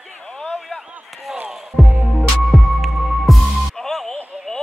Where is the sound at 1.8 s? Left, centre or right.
Centre.